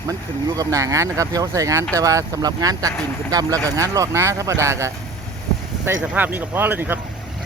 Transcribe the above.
มันขึ้นอยู่กับหน้างานนะครับที่เขาใส่งานแต่ว่าสำหรับงานตักดินขึ้นดำแล้วก็งานลอกนาธรรมดาก็ ใส่สภาพนี้ก็พอแล้วนี่ครับ